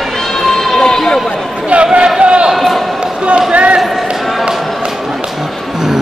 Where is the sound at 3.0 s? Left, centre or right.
Right.